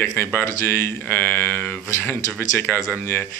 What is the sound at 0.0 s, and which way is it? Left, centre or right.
Speech, left.